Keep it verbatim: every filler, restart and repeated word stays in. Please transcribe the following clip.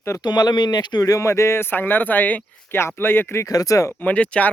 तर तुम्हाला मी नेक्स्ट व्हिडिओमध्ये सांगणारच आहे की आपला एकरी खर्च म्हणजे चार.